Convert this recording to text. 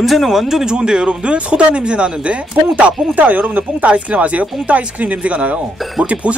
냄새는 완전히 좋은데요, 여러분들? 소다 냄새 나는데? 뽕따, 뽕따. 여러분들 뽕따 아이스크림 아세요? 뽕따 아이스크림 냄새가 나요. 뭐 이렇게.